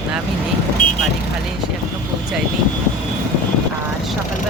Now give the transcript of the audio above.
নামিনি, বালিখালে এসে এখনো পৌঁছায়নি। আর সকালবেলা।